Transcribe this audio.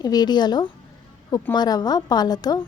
ఈ వీడియోలో ఉప్మా రవ్వ పాలతో.